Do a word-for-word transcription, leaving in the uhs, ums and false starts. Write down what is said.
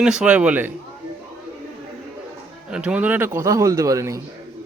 সবাই বলে, ঠিকমতো একটা কথা বলতে পারেনি।